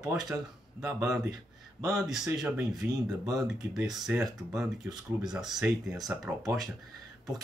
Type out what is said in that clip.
Proposta da Band. Band, seja bem-vinda, Band, que dê certo, Band, que os clubes aceitem essa proposta, porque